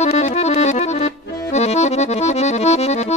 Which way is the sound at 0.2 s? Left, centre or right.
Left.